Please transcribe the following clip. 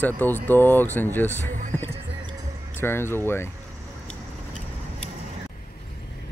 At those dogs and just turns away.